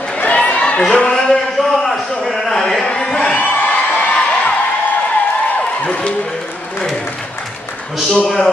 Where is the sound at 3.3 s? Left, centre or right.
Left.